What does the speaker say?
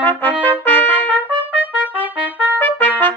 (no speech)